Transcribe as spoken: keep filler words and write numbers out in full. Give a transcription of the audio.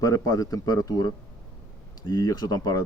Перепади температури. І якщо там пара.